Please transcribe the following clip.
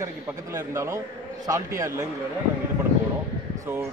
கரைக்கு பக்கத்தில் இருந்தாலும் சால்ட்டியாக இல்லைங்கிறத நாங்கள் இது பண்ண போகிறோம். ஸோ.